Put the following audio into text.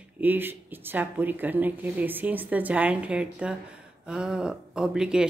इस इच्छा पूरी करने के लिए। Since the giant had the obligation.